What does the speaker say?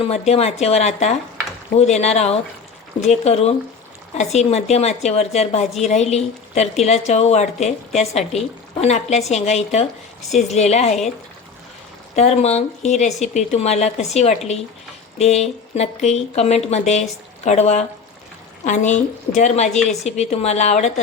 मध्यम आचेवर आता होऊ देणार आहोत, जे करून अशी मध्यम आचेवर जर भाजी राहिली तर तिला चव वाढते त्यासाठी. पण आपल्या शेंगा इथं शिजलेल्या आहेत. तर मग ही रेसिपी तुम्हाला कशी वाटली ते नक्की कमेंटमध्ये कळवा आणि जर माझी रेसिपी तुम्हाला आवडत